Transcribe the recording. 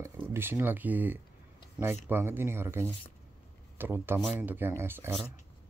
Di sini lagi naik banget ini harganya, terutama untuk yang SR.